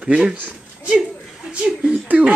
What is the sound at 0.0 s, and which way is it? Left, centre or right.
Speech, centre.